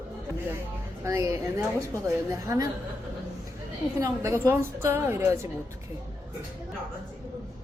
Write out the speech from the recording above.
근데 만약에 연애하고 싶어서 연애하면 그냥 내가 좋아하는 숫자야 이래야지 뭐 어떡해.